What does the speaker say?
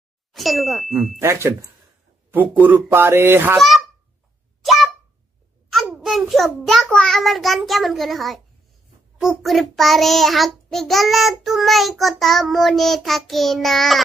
Action. পুকুর পারে হাত। চুপ, একদম চুপ। দেখো আমার গান কেমন করে হয়। পুকুর পাড়ে হাঁটতে গেলে তোমায় কথা মনে থাকে না।